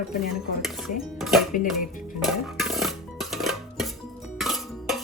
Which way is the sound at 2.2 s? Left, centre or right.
Centre.